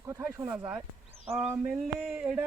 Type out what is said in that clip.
কথাই শোনা যায়। মেনলি এটা।